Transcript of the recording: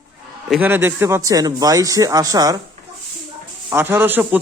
এখানে দেখতে পাচ্ছেন 22শে আষাঢ় 1800।